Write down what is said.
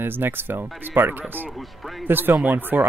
His next film, Spartacus. This film won 4